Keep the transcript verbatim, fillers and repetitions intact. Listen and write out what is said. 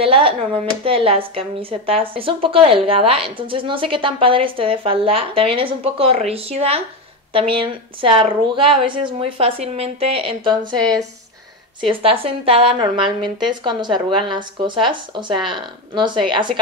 Tela normalmente de las camisetas es un poco delgada, entonces no sé qué tan padre esté de falda. También es un poco rígida, también se arruga a veces muy fácilmente, entonces si está sentada normalmente es cuando se arrugan las cosas, o sea, no sé, hace